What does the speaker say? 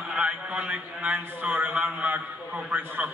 Iconic nine-story landmark corporate structure.